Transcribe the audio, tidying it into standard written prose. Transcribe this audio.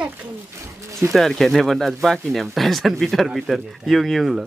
चितार खेने भन्दा आज बाँकी name Tyson bitter bitter young युङल।